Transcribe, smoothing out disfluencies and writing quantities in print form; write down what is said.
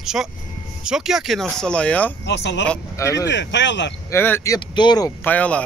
Çok, çok yakın Avsal'a ya. Avsalların dibinde, Payalar. Evet, yep, doğru, Payalar.